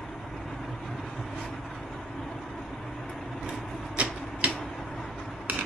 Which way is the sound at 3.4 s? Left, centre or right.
Right.